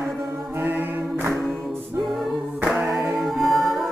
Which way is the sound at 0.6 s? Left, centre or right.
Right.